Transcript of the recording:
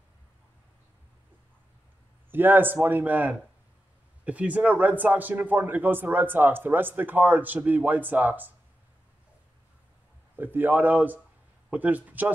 Yes, Money Man. If he's in a Red Sox uniform, it goes to the Red Sox. The rest of the cards should be White Sox. Like the autos. But there's just